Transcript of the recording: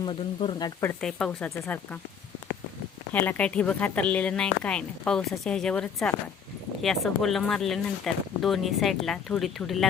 मधून बुरगाट पडतंय पावसाचं सारखं. ह्याला काय ठिबक हातरलेलं नाही, काय नाही, पावसाच्या ह्याच्यावरच चालू आहे. हे असं होलं मारल्यानंतर दोन्ही साईडला थोडी थोडी.